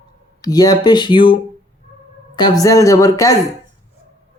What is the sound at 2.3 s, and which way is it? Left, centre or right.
Music, centre.